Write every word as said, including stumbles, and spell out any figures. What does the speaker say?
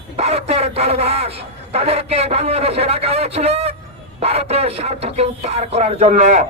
ভারতের দলদাস, তাদেরকে বাংলাদেশে রাখা হয়েছিল ভারতের স্বার্থকে উদ্ধার করার জন্য।